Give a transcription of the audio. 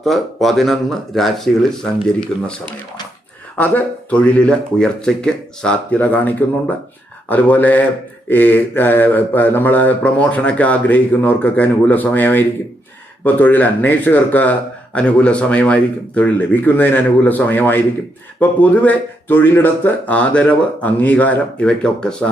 10, 11 രാശികളിൽ സഞ്ചരിക്കുന്ന സമയമാണ്. അത് തൊഴിലിലെ ഉയർച്ചയ്ക്ക് സാധ്യത കാണിക്കുന്നുണ്ട്. അതുപോലെ ഈ നമ്മൾ പ്രൊമോഷനൊക്കെ ആഗ്രഹിക്കുന്നവർക്കൊക്കെ അനുകൂല സമയമായിരിക്കും. ഇപ്പോൾ തൊഴിൽ അന്വേഷകർക്ക് അനുകൂല സമയമായിരിക്കും. തൊഴിൽ ലഭിക്കുന്നതിന് അനുകൂല സമയമായിരിക്കും. ഇപ്പോൾ പൊതുവെ തൊഴിലിടത്ത് ആദരവ്, അംഗീകാരം ഇവയ്ക്കൊക്കെ.